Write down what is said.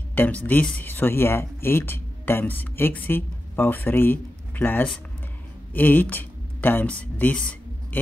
times this, so here 8 times x power 3 plus 8 times this.